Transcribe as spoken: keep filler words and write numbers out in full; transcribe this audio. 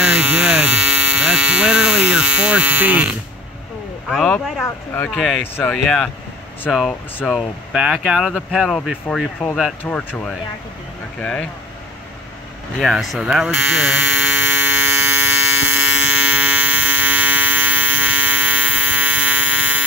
Very good. That's literally your fourth bead. Oh, I Oh, let out too fast. okay, so yeah. So, so back out of the pedal before you Yeah. pull that torch away. Yeah, I could do that. Okay. Yeah, so that was good.